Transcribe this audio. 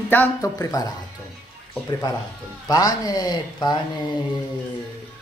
Intanto ho preparato il pane.